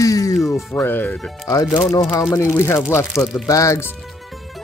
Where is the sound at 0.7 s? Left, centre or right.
Left.